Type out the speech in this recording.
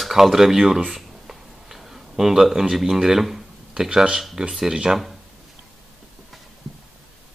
Kaldırabiliyoruz. Onu da önce bir indirelim. Tekrar göstereceğim.